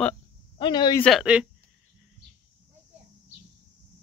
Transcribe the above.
What? I know he's out there.